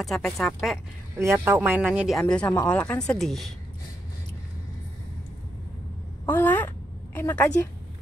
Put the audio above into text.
Capek-capek lihat tahu mainannya diambil sama Ola kan sedih. Ola, enak aja.